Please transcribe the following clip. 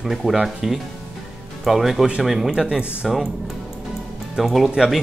Eu me curar aqui. O problema é que eu chamei muita atenção. Então vou lutear bem